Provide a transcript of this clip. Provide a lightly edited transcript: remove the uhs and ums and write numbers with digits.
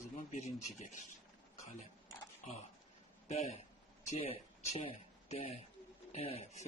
Zaman birinci gelir. Kalem. A, B, C, Ç, D, E, F.